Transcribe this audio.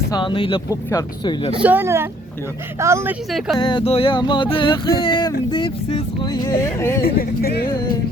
Aksanıyla pop şarkı söylerim. Söyle lan. Yok. Allah için söyle. Doyamadım dipsiz kuyu.